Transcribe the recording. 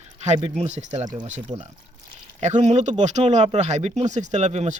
Hybrid monosex tilapia মাছের পোনা। এখন মূলত প্রশ্ন হলো, আপনারা hybrid monosex tilapia মাছের